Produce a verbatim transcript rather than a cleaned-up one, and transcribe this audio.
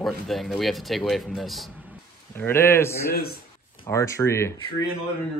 Important thing that we have to take away from this. There it is. There it is. Our tree. Tree in the living room.